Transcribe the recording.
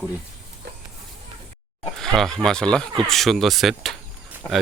হ্যাঁ, মাশাল্লাহ, খুব সুন্দর সেট।